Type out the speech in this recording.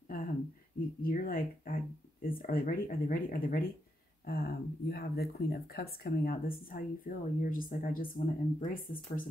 You're like, are they ready? Are they ready? Are they ready? You have the Queen of Cups coming out. This is how you feel. You're just like, I just want to embrace this person.